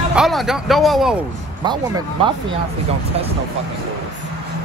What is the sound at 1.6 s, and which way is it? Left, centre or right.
Speech, centre.